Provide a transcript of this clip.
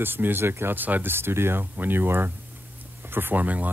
This music outside the studio when you are performing live?